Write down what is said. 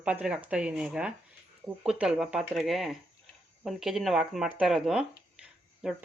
ಪಾತ್ರೆಗೆ ಹಾಕ್ತಾಯಿದ್ದೀನಿ ಈಗ. ಕುಕ್ಕುತ್ತಲ್ವ ಪಾತ್ರೆಗೆ. 1 ಕೆಜಿ ನಾವು ಹಾಕಿ ಮಾಡ್ತಾಯಿರೋದು. ದೊಡ್ಡ.